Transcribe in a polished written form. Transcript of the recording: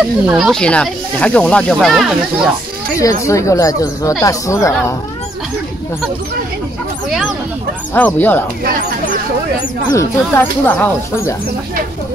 我不行了，你还给我辣椒饭，我肯定吃不下。先吃一个呢，就是说带丝的啊。不要了。哎，我不要了。嗯，这带丝的还好吃一点。